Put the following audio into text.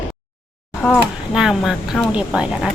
พอน้ำหมักเฮาเรียบร้อยแล้วนะ